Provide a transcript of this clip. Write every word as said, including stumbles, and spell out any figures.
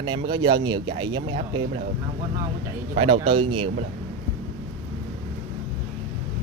Anh em mới có đơn nhiều chạy với mấy app kia mới được. Nó không có, nó không có chạy. Phải đầu tư nhiều mới được.